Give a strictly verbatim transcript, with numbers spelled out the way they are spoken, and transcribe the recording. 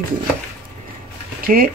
Ok.